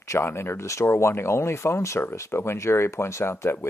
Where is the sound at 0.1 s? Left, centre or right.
Left.